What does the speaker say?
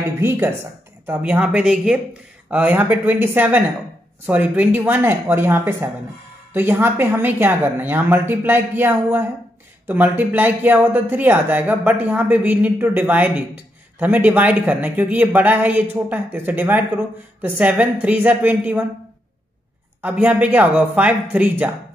भी कर सकते हैं। तो अब यहाँ पे देखिए, यहाँ पे 27 है, सॉरी 21 है और यहाँ पे 7 है। तो यहाँ पे हमें क्या करना है, यहाँ मल्टीप्लाई किया हुआ है तो मल्टीप्लाई किया हुआ तो 3 आ जाएगा, बट यहाँ पे we need to divide it, तो हमें डिवाइड करना है क्योंकि ये बड़ा है ये छोटा है, तो इसे डिवाइड करो तो 7 3 जा 21। अब यहाँ पे क्या होगा, 5 3 जा।